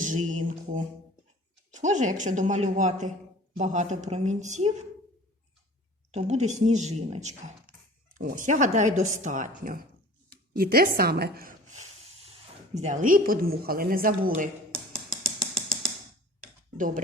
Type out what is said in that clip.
Сніжинку. Схоже, якщо домалювати багато промінців, то буде сніжиночка. Ось, я гадаю, достатньо. І те саме взяли і подмухали, не забули. Добре.